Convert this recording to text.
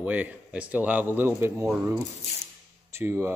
Way. I still have a little bit more room to